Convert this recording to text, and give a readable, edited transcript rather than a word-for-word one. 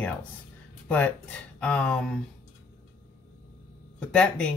Else. But with that being